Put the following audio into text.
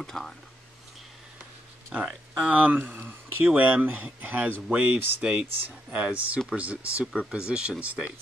Alright, QM has wave states as superposition states.